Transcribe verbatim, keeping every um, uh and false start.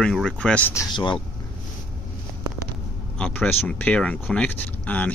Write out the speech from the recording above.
Request, so I'll I'll press on pair and connect, and